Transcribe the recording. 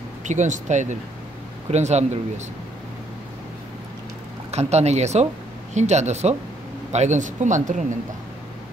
비건 스타일들 그런 사람들을 위해서 간단하게 해서 흰자 넣어서 맑은 스프 만들어낸다.